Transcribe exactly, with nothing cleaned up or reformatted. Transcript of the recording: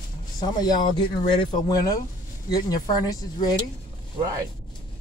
Some of y'all getting ready for winter, getting your furnaces ready. Right.